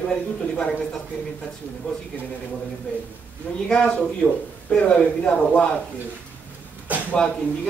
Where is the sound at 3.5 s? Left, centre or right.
Left.